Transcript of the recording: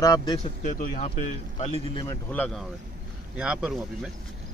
आप देख सकते हैं तो यहाँ पे पाली जिले में ढोला गांव है, यहाँ पर हूँ अभी मैं।